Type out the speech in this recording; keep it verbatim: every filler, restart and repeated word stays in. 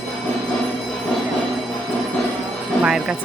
মায়ের কাছে।